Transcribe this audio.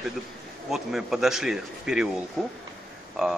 Вот мы подошли к переулку.